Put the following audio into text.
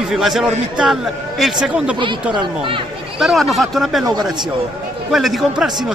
ArcelorMittal è il secondo produttore al mondo, però hanno fatto una bella operazione, quella di comprarsi.